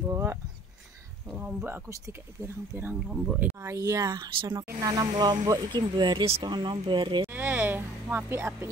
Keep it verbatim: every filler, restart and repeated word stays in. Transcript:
Lombok, lombok aku sedikit pirang-pirang lombok. Iya, sono nanam lombok iki baris kono baris. Eh, apik-apik.